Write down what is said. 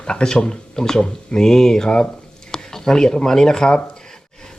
ตักให้ชมท่านผู้ชมนี่ครับ รายละเอียดประมาณนี้นะครับ